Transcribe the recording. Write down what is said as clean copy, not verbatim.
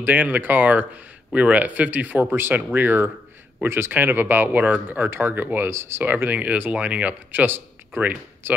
Dan in the car, we were at 54% rear, which is kind of about what our target was. So everything is lining up just great.